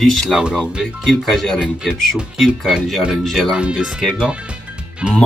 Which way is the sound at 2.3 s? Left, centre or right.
Centre.